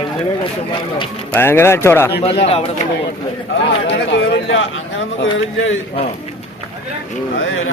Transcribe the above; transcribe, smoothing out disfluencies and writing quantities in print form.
ഭയങ്കര കച്ചവടാ.